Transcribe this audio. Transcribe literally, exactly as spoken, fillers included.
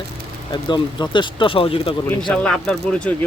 একদম যথেষ্ট সহযোগিতা করবেন। ইনশাল্লাহ। আপনার পরিচয়।